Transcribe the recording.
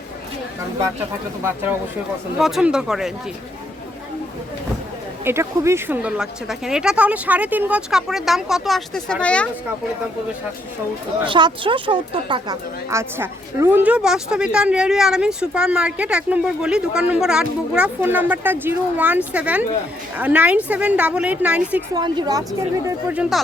কারণ বাচ্চা থাকলে তো বাচ্চারা অবশ্যই পছন্দ করে। পছন্দ করে, জি। এটা খুবই সুন্দর লাগছে দেখেন। এটা তাহলে 3.5 গজ কাপড়ের দাম কত আসতেছে ভাইয়া? 3.5 গজ কাপড়ের দাম পড়বে 770 টাকা। 770 টাকা। আচ্ছা, রুঞ্জু বস্ত্রবিতান, রেলওয়ে আলামিন সুপার মার্কেট, 1 নম্বর গলি, দোকান নম্বর 8, বগুড়া। ফোন নাম্বারটা 01797889610। আজকের ভিডিও পর্যন্ত।